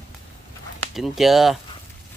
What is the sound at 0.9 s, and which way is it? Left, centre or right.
Speech, centre.